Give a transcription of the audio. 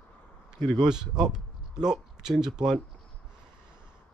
Here he goes, up, no, change of plan.